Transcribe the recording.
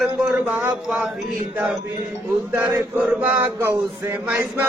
করবা পাপি তাপি, উদ্ধার করবা গৌসে মাইজমা।